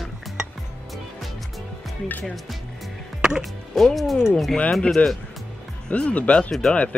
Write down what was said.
Me too. Oh, landed it. This is the best we've done, I think.